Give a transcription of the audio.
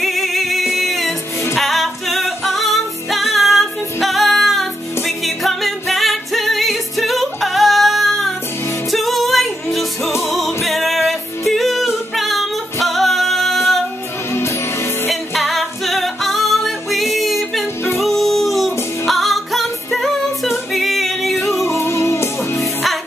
After all stops and starts, we keep coming back to these two hearts, two angels who've been rescued from the fall. And after all that we've been through, all comes down to me and you. I